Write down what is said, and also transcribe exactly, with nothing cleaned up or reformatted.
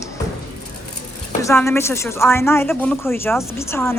Düzenlemeye çalışıyoruz. Aynayla bunu koyacağız. Bir tane.